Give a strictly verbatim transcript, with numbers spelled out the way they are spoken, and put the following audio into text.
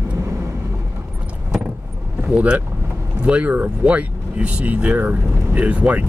Well, that layer of white you see there is white.